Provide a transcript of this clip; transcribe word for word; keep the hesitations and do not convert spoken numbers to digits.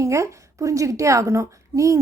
நீங்கள் புரிஞ்சுக்கிட்டே ஆகணும். நீங்கள்.